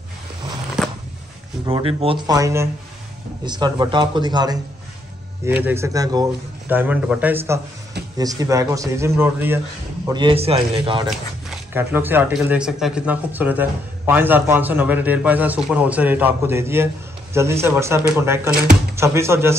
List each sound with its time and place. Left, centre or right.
0.8 s a sound: centre
1.7 s speech: right
11.7 s speech: centre